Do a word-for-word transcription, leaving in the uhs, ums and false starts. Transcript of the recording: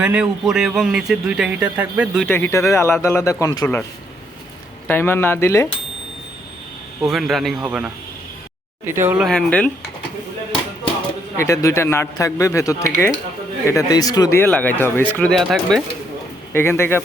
ওভেনে উপরে এবং নিচে দুইটা হিটার থাকবে, দুইটা হিটারের আলাদা আলাদা কন্ট্রোলার। টাইমার না দিলে ওভেন রানিং হবে না। এটা হলো হ্যান্ডেল, এটা দুইটা নাট থাকবে ভেতর থেকে, এটাতে স্ক্রু দিয়ে লাগাইতে হবে, স্ক্রু দেওয়া থাকবে এখান থেকে।